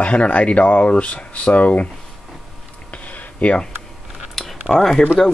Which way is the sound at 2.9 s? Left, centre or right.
Left.